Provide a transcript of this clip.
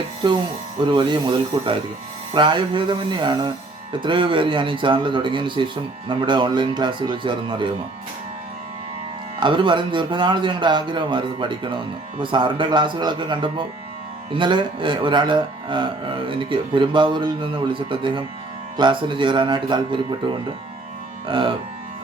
ഏറ്റവും ഒരു വലിയ മുതൽക്കൂട്ടായിരിക്കും. പ്രായഭേദമന്യാണ് എത്രയോ പേര് ഞാൻ ഈ ചാനൽ തുടങ്ങിയതിന് ശേഷം നമ്മുടെ ഓൺലൈൻ ക്ലാസ്സുകളിൽ ചേർന്നറിയാമോ? അവർ പറയും ദീർഘനാളത്തെ ഞങ്ങളുടെ ആഗ്രഹമായിരുന്നു പഠിക്കണമെന്ന്. അപ്പോൾ സാറിന്റെ ക്ലാസ്സുകളൊക്കെ കണ്ടപ്പോൾ ഇന്നലെ ഒരാൾ എനിക്ക് പെരുമ്പാവൂരിൽ നിന്ന് വിളിച്ചിട്ട് അദ്ദേഹം ക്ലാസ്സിന് ചേരാനായിട്ട് താല്പര്യപ്പെട്ടുകൊണ്ട്.